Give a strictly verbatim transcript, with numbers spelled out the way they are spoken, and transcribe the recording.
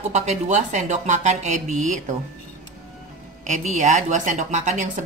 Aku pakai dua sendok makan ebi tuh. Ebi ya, dua sendok makan yang